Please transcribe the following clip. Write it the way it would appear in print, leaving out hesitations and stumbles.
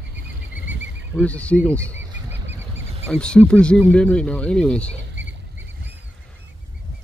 Where's the seagulls? I'm super zoomed in right now. Anyways.